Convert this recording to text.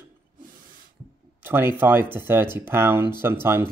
25 to 30 pounds, sometimes